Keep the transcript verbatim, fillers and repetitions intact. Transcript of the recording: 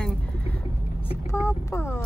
Si Papa.